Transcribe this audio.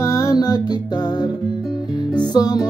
Van a quitar. Somos.